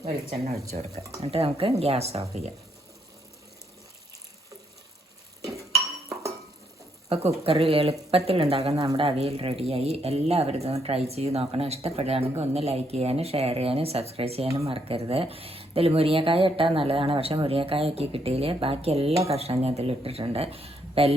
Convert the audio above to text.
വെളിച്ചെണ്ണ ഒഴിച്ച് കൊടുക്കുക. എന്നിട്ട് നമുക്ക് ഗ്യാസ് ഓഫ് ചെയ്യാം. അപ്പോൾ കുക്കറിൽ എളുപ്പത്തിലുണ്ടാക്കുന്ന നമ്മുടെ അവിയൽ റെഡിയായി. എല്ലാവരും ഇതൊന്ന് ട്രൈ ചെയ്ത് നോക്കണം. ഇഷ്ടപ്പെടുകയാണെങ്കിൽ ഒന്ന് ലൈക്ക് ചെയ്യാനും ഷെയർ ചെയ്യാനും സബ്സ്ക്രൈബ് ചെയ്യാനും മറക്കരുത്. ഇതിൽ മുരിങ്ങക്കായ ഇട്ടാൽ നല്ലതാണ്. പക്ഷേ മുരിങ്ങക്കായൊക്കെ കിട്ടിയില്ലേ, ബാക്കി എല്ലാ കഷ്ണവും ഞാൻ ഇതിലിട്ടിട്ടുണ്ട്. അപ്പോൾ.